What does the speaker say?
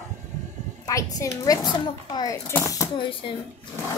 Bites him, rips him apart, destroys him.